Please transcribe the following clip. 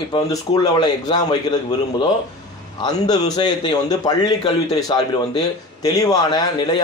இப்போ வந்து ஸ்கூல் லெவலில் எக்ஸாம் வைக்கிறதுக்கு விரும்புதோ அந்த விஷயத்தை வந்து பள்ளி கல்வித்துறை சார்பில் வந்து தெளிவான நிலையான.